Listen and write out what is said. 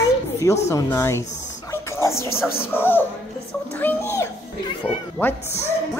Feels so nice. Oh my goodness, you're so small. You're so tiny. What?